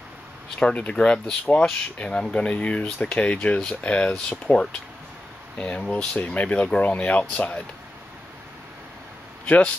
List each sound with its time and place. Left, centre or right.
0.6 s speech: left
2.0 s speech: centre